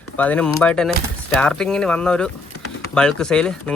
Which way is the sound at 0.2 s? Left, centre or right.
Centre.